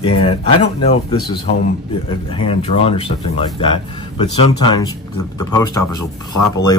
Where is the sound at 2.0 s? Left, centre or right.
Centre.